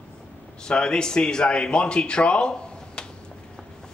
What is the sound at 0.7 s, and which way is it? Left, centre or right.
Speech, centre.